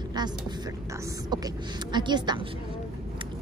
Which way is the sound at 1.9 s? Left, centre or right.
Centre.